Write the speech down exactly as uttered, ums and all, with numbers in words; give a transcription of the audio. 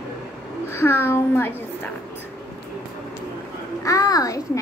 How much is that? Oh, it's